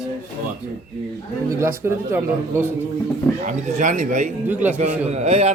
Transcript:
কিন্তু গ্লাস করে দিতে আমরা লস হতো। আমি তো জানি ভাই। দুই গ্লাস বেশি হবে। এই।